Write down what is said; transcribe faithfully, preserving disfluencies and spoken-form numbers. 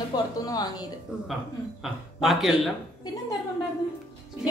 പുറത്തുനിന്ന് വാങ്ങിയത്. ആ ആ ബാക്കിയെല്ലാം. പിന്നെന്തായിരുന്നു ഉണ്ടായിരുന്നത്?